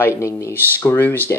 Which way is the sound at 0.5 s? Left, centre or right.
Left.